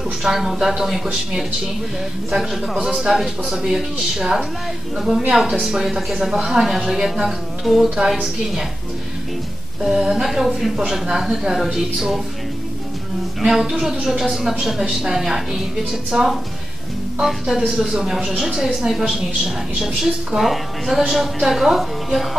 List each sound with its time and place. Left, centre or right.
0.2 s a woman's voice: centre
2.3 s a woman's voice: centre
6.3 s speech: centre
6.6 s a woman's voice: centre
9.8 s a woman's voice: centre
13.4 s a woman's voice: centre
17.9 s a woman's voice: centre